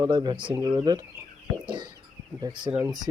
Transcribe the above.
Vaccine দেবে এদের, vaccine আনছি।